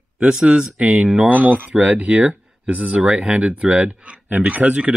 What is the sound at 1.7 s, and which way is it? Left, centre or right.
Speech, right.